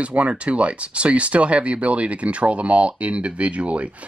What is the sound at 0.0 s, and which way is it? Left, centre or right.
Speech, right.